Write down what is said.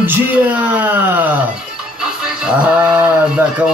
Dia! Ah, da.